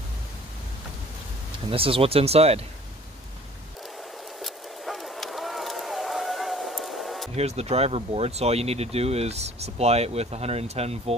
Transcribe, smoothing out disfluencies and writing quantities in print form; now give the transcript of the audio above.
And this is what's inside. Here's the driver board, so all you need to do is supply it with 110 volt.